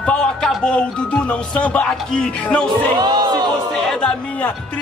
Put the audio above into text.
Acabou, o Dudu não samba aqui. Não sei se você é da minha.